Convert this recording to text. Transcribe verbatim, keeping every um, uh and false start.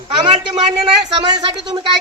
आम्हाला ते मान्य नाही. समाजासाठी तुम्ही काय?